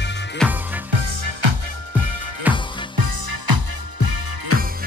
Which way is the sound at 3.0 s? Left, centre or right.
Right.